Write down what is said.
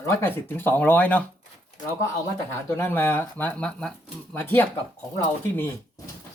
180ถึง200เนาะ เราก็เอามาตรฐานตัวนั้น มาเทียบกับของเราที่มี